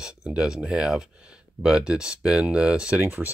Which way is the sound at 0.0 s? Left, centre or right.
Centre.